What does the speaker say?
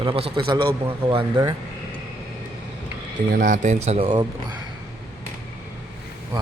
Tara, pasok tayo sa loob, mga ka-wonder. Tingnan natin sa loob.